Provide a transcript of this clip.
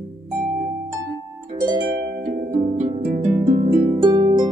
(no speech)